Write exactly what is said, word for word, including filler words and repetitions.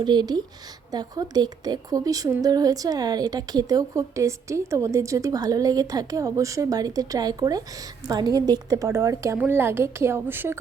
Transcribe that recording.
Ready. দেখো, দেখতে খুবই সুন্দর হয়েছে আর এটা খেতেও খুব টেস্টি। তোমাদের যদি ভালো লেগে থাকে, অবশ্যই বাড়িতে ট্রাই করে বানিয়ে দেখতে পারো। আর কেমন লাগে খেয়ে অবশ্যই।